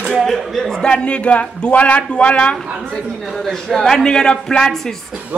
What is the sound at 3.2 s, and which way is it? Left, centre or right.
A man's voice, centre.